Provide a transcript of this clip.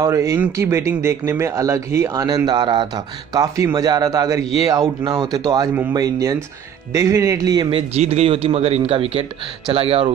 और इनकी बैटिंग देखने में अलग ही आनंद आ रहा था, काफ़ी मज़ा आ रहा था। अगर ये आउट ना होते तो आज मुंबई इंडियंस डेफिनेटली ये मैच जीत गई होती, मगर इनका विकेट चला गया और।